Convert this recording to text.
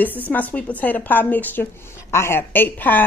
This is my sweet potato pie mixture. I have 8 pies.